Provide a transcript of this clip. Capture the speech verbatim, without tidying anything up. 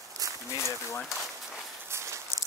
We made it, everyone.